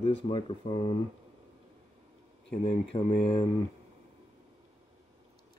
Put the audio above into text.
This microphone can then come in.